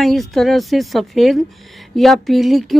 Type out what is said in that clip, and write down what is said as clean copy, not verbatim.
इस तरह से सफ़ेद या पीली क्यों?